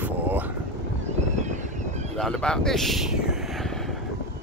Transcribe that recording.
4, round about this.